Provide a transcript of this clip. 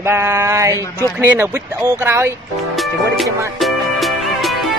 បាយជួបគ្នានៅវីដេអូក្រោយជាមួយនឹងខ្ញុំបាទ។